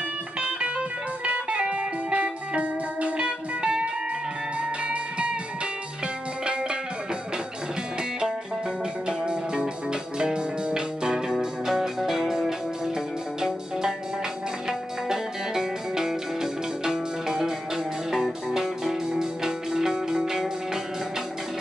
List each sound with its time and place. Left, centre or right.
0.4 s music: right
1.6 s music: right
2.5 s music: right
4.6 s music: right
6.4 s music: right
9.0 s music: right
11.3 s music: centre